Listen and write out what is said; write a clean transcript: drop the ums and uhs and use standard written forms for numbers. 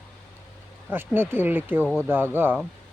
ಪ್ರಶ್ನೆ ಕೇಳಲಿಕ್ಕೆ ಹೋದಾಗ.